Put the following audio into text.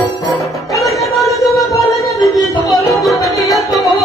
ಕನಕ ಬಾಲಕನಿಗೆ.